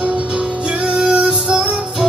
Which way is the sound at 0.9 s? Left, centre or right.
Right.